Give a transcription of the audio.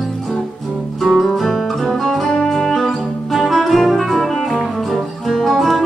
(no speech)